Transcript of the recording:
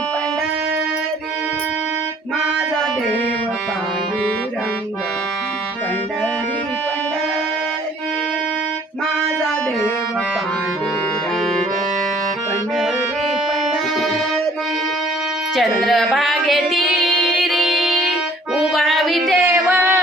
पंढरी, माझा देव पांडुरंग. पंढरी पंढरी, माझा देव पांडुरंग. पंढरी पंढरी. चंद्रभागे तीरी उभा विटेवर.